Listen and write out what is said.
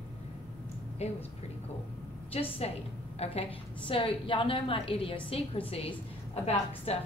It was pretty cool. Just saying, okay? So y'all know my idiosyncrasies about stuff.